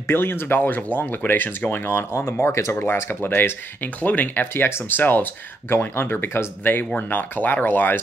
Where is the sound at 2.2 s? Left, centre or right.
Left.